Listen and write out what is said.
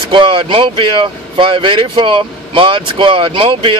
Squad Mobile 584, Mod Squad Mobile.